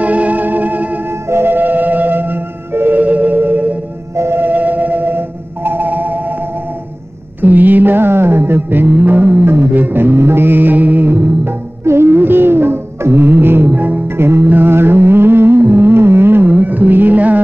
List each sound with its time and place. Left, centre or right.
0.0 s music: right
4.2 s music: right
4.5 s music: right
7.4 s a sound: right
9.0 s music: right
11.8 s music: right
14.1 s music: right